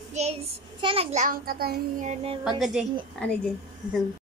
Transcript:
Siya naglaong ka ta universe. Pagka Jay, ano Jay?